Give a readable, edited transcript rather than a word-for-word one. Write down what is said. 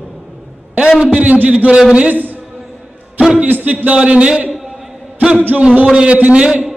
En birinci göreviniz Türk istiklalini, Türk Cumhuriyeti'ni.